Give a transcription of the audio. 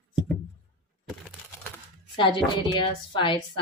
Sagittarius, fire.